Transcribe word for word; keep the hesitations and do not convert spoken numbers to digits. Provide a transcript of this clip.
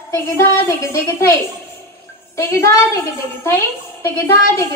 Tigidha tigidhi thei, tigidha tigidhi thei, tigidha.